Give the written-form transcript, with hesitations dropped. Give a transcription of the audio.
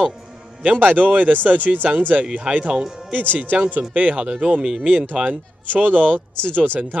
200多位的社区长者与孩童一起将准备好的糯米面团搓揉制作成。